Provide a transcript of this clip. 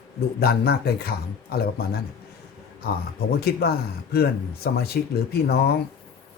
ดุดันน่าเกรงขามอะไรประมาณนั้น ผมก็คิดว่าเพื่อนสมาชิกหรือพี่น้อง